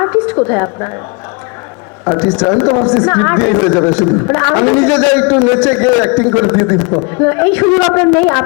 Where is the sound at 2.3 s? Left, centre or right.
Centre.